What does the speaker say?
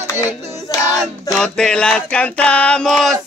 De tu santo te las cantamos.